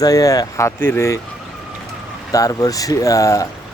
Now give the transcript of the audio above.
যাইয়ে হাতিরে, তারপর।